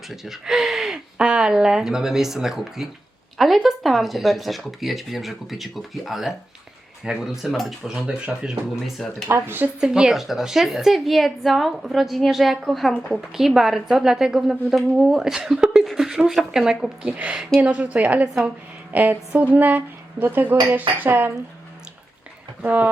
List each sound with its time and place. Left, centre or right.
0.1 s a woman's voice: centre
9.2 s speech: right
9.8 s a woman's voice: centre; by 21.3 s right
22.6 s speech: centre